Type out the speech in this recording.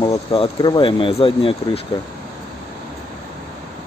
Молотка, открываемая задняя крышка.